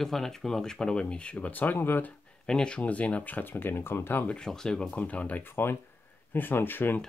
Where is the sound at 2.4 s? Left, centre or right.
Centre; by 4.3 s left.